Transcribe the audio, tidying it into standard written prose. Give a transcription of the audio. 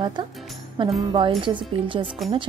తర్వాత మనం బాయిల్ చేసి పీల్ చేసుకున్న